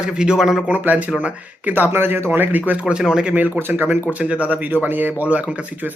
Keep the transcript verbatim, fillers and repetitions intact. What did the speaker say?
আজকে ভিডিও বানানোর কোনো প্ল্যান ছিল না, কিন্তু আপনারা যেহেতু অনেক রিকোয়েস্ট করেছেন, অনেকে মেল করছেন, কমেন্ট করছেন যে দাদা ভিডিও বানিয়ে বলো এখনকার সিচুয়েশন।